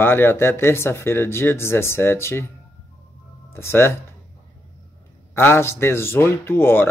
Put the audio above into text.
Vale até terça-feira, dia 17, tá certo? Às 18 horas.